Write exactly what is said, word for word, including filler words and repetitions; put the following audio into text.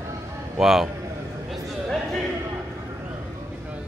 Wow.